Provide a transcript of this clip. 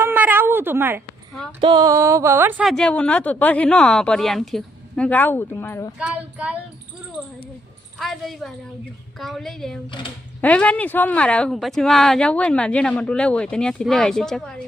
સોમવારે આવવું હતું મારે. તો વરસાદ જેવું નહોતું, પછી ન પર્યાણ થયું, નકર આવવું હતું મારે. કાલ ગુરુવાર છે. આ રવિવારે આવજો, કાં લઈ જાય એમ કરી. રવિવારની સોમવારે આવે હું, પછી માં જવું હોય ને મારે જેના મોટું લેવું હોય તો ત્યાંથી લેવાય જાય. સોમવારે.